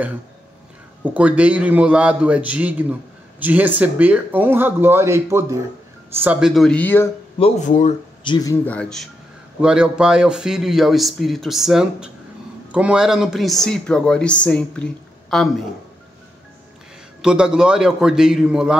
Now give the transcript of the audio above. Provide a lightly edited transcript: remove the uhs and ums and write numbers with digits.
O Cordeiro imolado é digno de receber honra, glória e poder, sabedoria, louvor, divindade. Glória ao Pai, ao Filho e ao Espírito Santo, como era no princípio, agora e sempre. Amém. Toda glória ao Cordeiro imolado.